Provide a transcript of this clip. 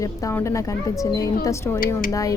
చెప్తా ఉంటే నాకు అనిపించింది ఇంత స్టోరీ ఉందా.